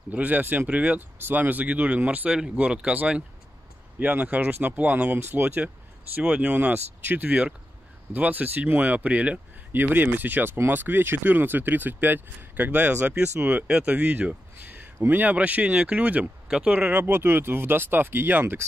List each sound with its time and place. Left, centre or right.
0.1 s speech: right
4.0 s speech: right
4.6 s speech: right
5.3 s speech: right
6.3 s speech: right
6.7 s speech: right
9.7 s speech: right
13.2 s speech: right
17.0 s speech: right